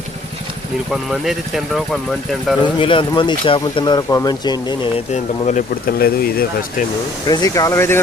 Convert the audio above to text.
దీన్ని కొంతమంది అయితే తినరు, కొంతమంది తింటారు. మీలో ఎంతమంది ఈ చేపను తిన్నారో కామెంట్ చేయండి. నేనైతే ఇంత ముందర ఎప్పుడు తినలేదు, ఇదే first time. Friends, ఈ కాలువ అయితే.